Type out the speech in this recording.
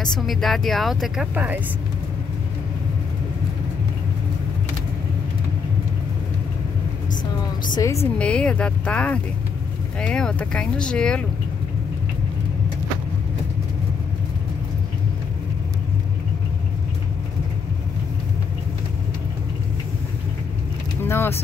Essa umidade alta é capaz. São 6:30 da tarde. É, ó, tá caindo gelo. Nossa,